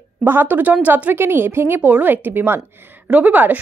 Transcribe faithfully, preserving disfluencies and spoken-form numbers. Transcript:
বাহাত্তর জন যাত্রীকে নিয়ে ভেঙে পড়ল একটি বিমান। রবিবার।